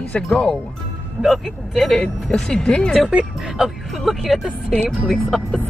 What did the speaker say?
He said, go. No, he didn't. Yes, he did. Are we looking at the same police officer?